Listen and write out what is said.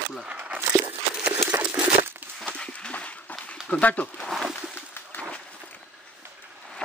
Contacto.